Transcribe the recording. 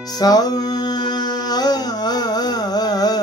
Sa.